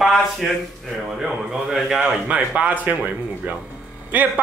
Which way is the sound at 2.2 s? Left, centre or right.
Centre.